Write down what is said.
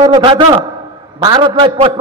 थाहा छ भारतलाई।